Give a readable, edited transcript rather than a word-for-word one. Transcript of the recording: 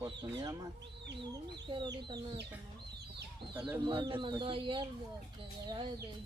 Oportunidad más. Yo no quiero ahorita nada con él. Como Tal vez más él me mandó después. Ayer de allá desde.